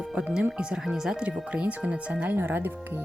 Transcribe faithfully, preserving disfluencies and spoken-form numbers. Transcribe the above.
Одним із організаторів Української національної ради в Києві.